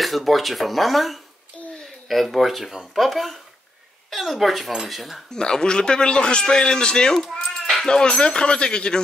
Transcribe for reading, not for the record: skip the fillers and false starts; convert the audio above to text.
Het bordje van mama, het bordje van papa en het bordje van Lucilla. Nou, Woezelen Pip willen nog gaan spelen in de sneeuw. Nou, Woezelen Pip, gaan we een ticketje doen.